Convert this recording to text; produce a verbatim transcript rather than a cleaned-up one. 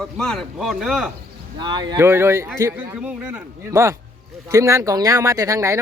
มาน่ะพรเด้อ โดยโดยที่ ครึ่งชั่วโมงแน่นั่น บ่ ทีมงานกองยาวมาแต่ทางไหน?